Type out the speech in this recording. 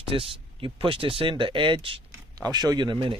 You push this in the edge. I'll show you in a minute.